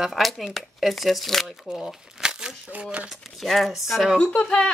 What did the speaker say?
I think it's just really cool. For sure. Yes. Got a Hoopa